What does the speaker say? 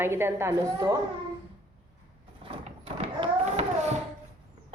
ಚೆನ್ನಾಗಿದೆ ಅಂತ ಅನ್ನಿಸ್ತು.